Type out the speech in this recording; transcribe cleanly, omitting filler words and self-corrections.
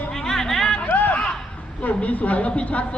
ลูกนี้สวยครับพี่ชัด